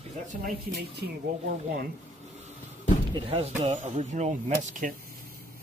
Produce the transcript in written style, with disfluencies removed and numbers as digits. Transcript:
That's a 1918 World War I. It has the original mess kit.